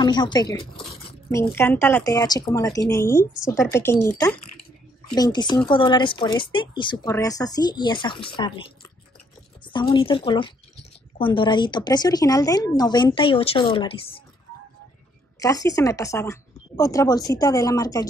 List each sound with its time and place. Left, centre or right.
0.0 s speech: centre
5.1 s speech: centre
9.7 s speech: centre
15.3 s speech: centre